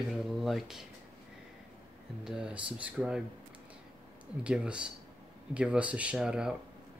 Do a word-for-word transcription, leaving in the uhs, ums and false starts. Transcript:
Give it a like and uh, subscribe. Give us give us a shout out.